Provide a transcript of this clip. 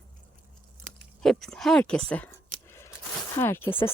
Hep herkese. Herkese.